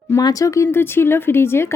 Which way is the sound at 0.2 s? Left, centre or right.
Left.